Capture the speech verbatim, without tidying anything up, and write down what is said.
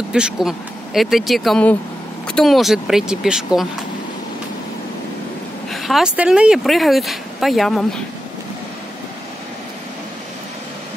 Пешком. Это те, кому, кто может пройти пешком. А остальные прыгают по ямам.